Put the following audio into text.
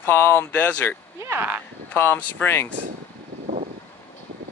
Palm Desert. Yeah. Palm Springs.